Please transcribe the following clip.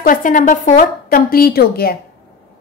Question number 4 complete हो गया है।